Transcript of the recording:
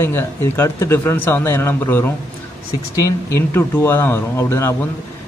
இங்கே இதுக்கு அடுத்து டிஃப்ரென்ஸாக வந்தால் என்ன நம்பர் வரும்? 16 இன்ட்டு 2வாக தான் வரும். அப்படி தான். அப்போ வந்து.